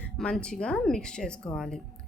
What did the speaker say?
మంచిగా మిక్స్ చేసుకోవాలి.